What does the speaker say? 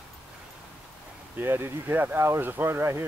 Yeah, dude, you could have hours of fun right here.